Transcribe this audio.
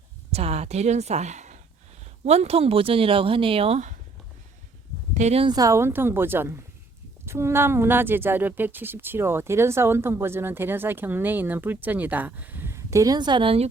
자, 대련사 원통보전이라고 하네요. 대련사 원통보전. 충남문화재자료 177호. 대련사 원통보전은 대련사 경내에 있는 불전이다. 대련사는